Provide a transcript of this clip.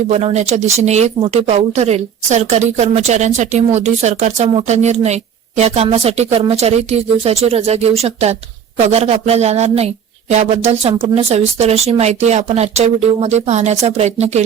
बनवण्याच्या दिशेने एक मोठे पाऊल ठरेल. सरकारी कर्मचाऱ्यांसाठी मोदी सरकारचा मोठा निर्णय. या कामासाठी कर्मचारी 30 दिवसाची रजा घेऊ शकतात, पगार कापला जाणार नाही. याबद्दल संपूर्ण सविस्तर अशी माहिती आपण आजच्या व्हिडिओमध्ये पाहण्याचा प्रयत्न केला.